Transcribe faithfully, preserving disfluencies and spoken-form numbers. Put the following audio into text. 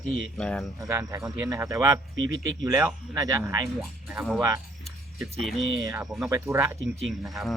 ที่ แมน การถ่ายคอนเทนต์นะครับ แต่ว่ามีพี่ติ๊กอยู่แล้วน่าจะหายห่วงนะครับ เพราะว่า สิบสี่ นี่อ่าผมต้องไปธุระจริง ๆ นะครับ